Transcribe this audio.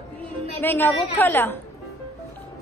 Venga, búscala.